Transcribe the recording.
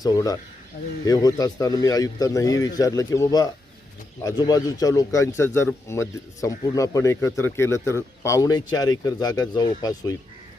होणार. हे होत असताना मी आयुक्तांनाही विचारलं की बाबा, आजूबाजूच्या लोकांचं जर संपूर्ण आपण एकत्र केलं तर 3.75 एकर जागा जवळपास होईल.